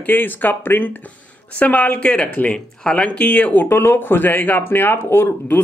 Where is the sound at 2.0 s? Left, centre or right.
Left.